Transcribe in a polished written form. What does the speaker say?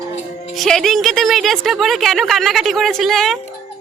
সেদিনকে তুমি এই ড্রেসটা পরে কেন কান্নাকাটি করেছিলে?